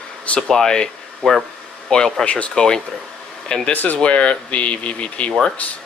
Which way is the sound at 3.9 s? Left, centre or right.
Left.